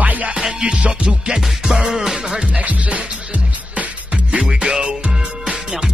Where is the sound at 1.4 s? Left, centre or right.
Centre.